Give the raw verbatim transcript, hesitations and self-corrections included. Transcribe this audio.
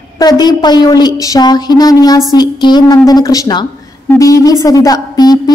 Pradeep Payyoli, Shahina Niyasi, K Nandanakrishna, B V Saritha, P P.